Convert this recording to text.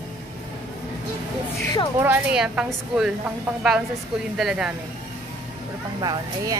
Puro ano yan, pang school, pang baon sa school yung dala namin. Puro pang baon. Ayan.